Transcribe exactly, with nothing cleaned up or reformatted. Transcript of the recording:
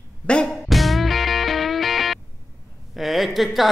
Beh. Eh, che cazzo?